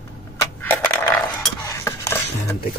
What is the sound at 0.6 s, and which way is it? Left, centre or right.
Coin, centre.